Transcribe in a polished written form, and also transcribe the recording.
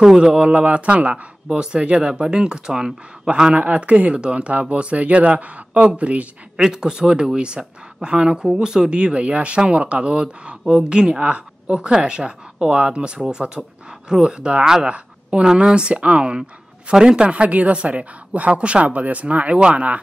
1:20 la boosteejada Paddington, waxaana aad ka heli doontaa boosteejada Uxbridge cid ku soo dhaweysa, waxaana kuugu soo dhiibayaa 5 warqadood oo gini ah oo kaash ah oo aad masruufato. Ruux daacad ah una Nancy Own. Fariintan xaggeeda sare waxaa ku shaabadeysnaa ciwaan ah.